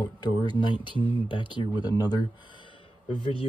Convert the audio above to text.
Outdoors 19 back here with another video.